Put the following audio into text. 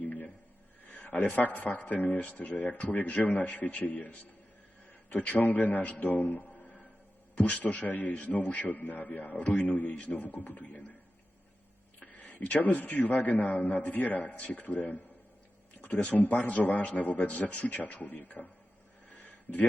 Mnie. Ale fakt faktem jest, że jak człowiek żył na świecie jest, to ciągle nasz dom pustoszeje i znowu się odnawia, rujnuje i znowu go budujemy. I chciałbym zwrócić uwagę na dwie reakcje, które są bardzo ważne wobec zepsucia człowieka. Dwie